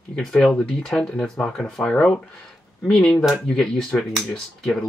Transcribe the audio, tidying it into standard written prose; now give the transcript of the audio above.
You can fail the detent and it's not going to fire out, meaning that you get used to it and you just give it a